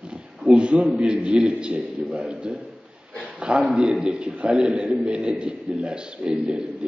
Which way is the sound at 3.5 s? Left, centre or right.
Right.